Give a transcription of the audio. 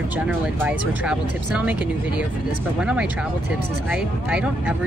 General advice or travel tips, and I'll make a new video for this, but one of my travel tips is I don't ever